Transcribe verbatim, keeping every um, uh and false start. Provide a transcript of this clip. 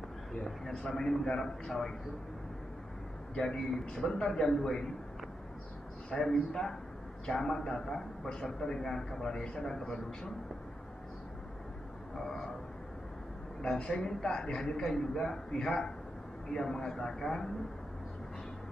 Iya. Yang selama ini menggarap sawah itu. Jadi sebentar jam dua ini saya minta camat datang beserta dengan kepala desa dan kepala dusun. Uh, dan saya minta dihadirkan juga pihak yang mengatakan.